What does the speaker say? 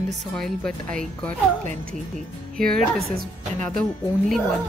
The soil, but I got plenty. Here, this is another only one.